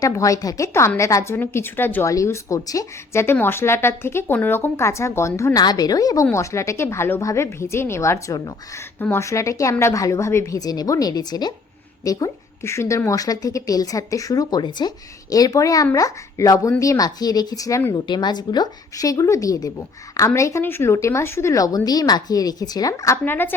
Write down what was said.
ভয় থাকে, তো আমরা তার জন্য কিছুটা জল ইউজ করছি যাতে মশলাটার থেকে কোনো রকম কাঁচা গন্ধ না বেরোয় এবং মশলাটাকে ভালোভাবে ভেজে নেওয়ার জন্য। তো মশলাটাকে আমরা ভালোভাবে ভেজে নেব নেড়ে চেড়ে। দেখুন কি সুন্দর মশলা থেকে তেল ছাড়তে শুরু করেছে। এরপরে আমরা লবণ দিয়ে মাখিয়ে রেখেছিলাম লোটে মাছগুলো, সেগুলো দিয়ে দেব। আমরা এখানে লোটে মাছ শুধু লবণ দিয়েই মাখিয়ে রেখেছিলাম, আপনারা।